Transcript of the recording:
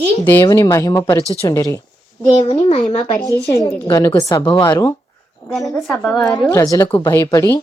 దేవుని మహిమపరచుచుండిరి. దేవుని మహిమ పరిచుచుండిరి. గనుక సభవారు గనుక సభవారు ప్రజలకు భయపడి.